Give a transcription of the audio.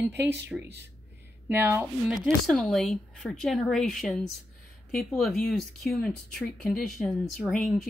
In pastries. Now, medicinally, for generations, people have used cumin to treat conditions ranging